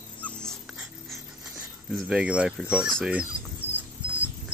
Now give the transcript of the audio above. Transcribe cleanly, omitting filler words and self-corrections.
There's a bag of apricots there.